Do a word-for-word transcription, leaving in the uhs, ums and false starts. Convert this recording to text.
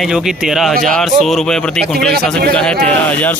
जो कि तेरह हजार सौ रुपये प्रति क्विंटल के हिसाब से बिका है, तेरह हजार।